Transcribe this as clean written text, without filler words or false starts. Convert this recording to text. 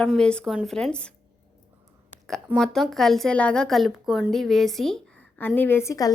వేసుకోండి ఫ్రెండ్స్. మొత్తం కలిసేలాగా కలుపుకోండి. వేసి అన్నీ వేసి.